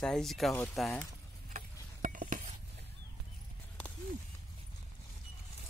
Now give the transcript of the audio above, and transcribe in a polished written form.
Size का होता है।